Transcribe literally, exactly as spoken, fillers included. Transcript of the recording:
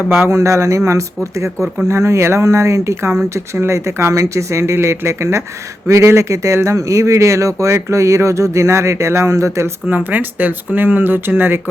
బాగుండాలని మనస్ఫూర్తిగా కోరుకుంటున్నాను. ఎలా ఉన్నారు ఏంటి, కామెంట్ సెక్షన్లో అయితే కామెంట్ చేసేయండి. లేట్ లేకుండా వీడియోలోకి అయితే వెళ్దాం. ఈ వీడియోలో కువైట్లో ఈరోజు దినార్ రేట్ ఎలా ఉందో తెలుసుకుందాం ఫ్రెండ్స్. తెలుసుకునే ముందు చిన్న రిక్వెస్ట్.